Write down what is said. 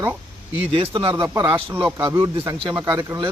ఈ చేస్తున్నారు తప్ప రాష్ట్రంలో ఒక అభివృద్ధి సంక్షేమ కార్యక్రమం లేదు.